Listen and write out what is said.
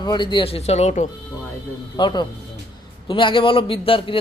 বাড়ি দিয়ে আসি, চলো ওঠো ওঠো। তুমি আগে বলো বিদ্যার।